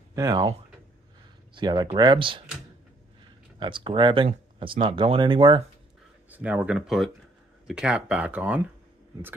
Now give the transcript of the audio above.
Now, see how that grabs? That's grabbing. That's not going anywhere. So now we're going to put the cap back on. It's